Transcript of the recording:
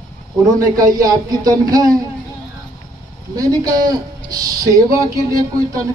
उन्होंने कहा ये आपकी तनख्वाह है। मैंने कहा सेवा के लिए कोई तनख्वाह।